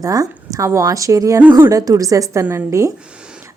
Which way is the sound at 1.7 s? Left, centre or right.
Right.